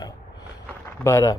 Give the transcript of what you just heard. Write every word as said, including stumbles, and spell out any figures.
But uh,